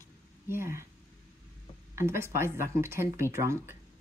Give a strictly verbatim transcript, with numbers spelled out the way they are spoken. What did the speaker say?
Yeah. And the best part is, is I can pretend to be drunk.